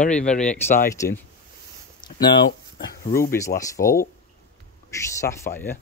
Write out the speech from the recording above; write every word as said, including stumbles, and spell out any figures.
Very, very exciting. Now, Ruby's last foal, Sapphire.